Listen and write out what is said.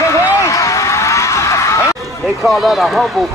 They call that a humble.